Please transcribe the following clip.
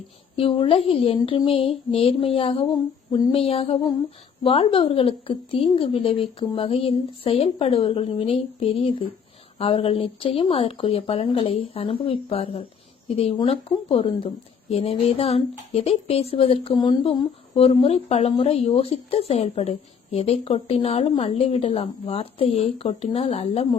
இவ்வுலகில் என்றுமே நேர்மையாகவும் உண்மையாகவும் வாழ்பவர்களுக்கு தீங்கு விளைவிக்கும் வகையில் செயல்படுபவர்களின் வினை பெரியது. அவர்கள் நிச்சயம் அதற்குரிய பலன்களை அனுபவிப்பார்கள். இதை உனக்கும் பொருந்தும். எனவேதான் எதை பேசுவதற்கு முன்பும் ஒரு முறை பலமுறை யோசித்து செயல்படு. எதை கொட்டினாலும் அள்ளிவிடலாம், வார்த்தையை கொட்டினால் அள்ள.